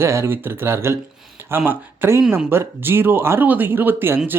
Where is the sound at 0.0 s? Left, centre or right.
Right.